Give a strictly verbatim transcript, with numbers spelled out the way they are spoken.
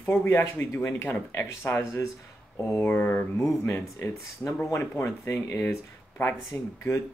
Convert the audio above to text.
Before we actually do any kind of exercises or movements, it's number one important thing is practicing good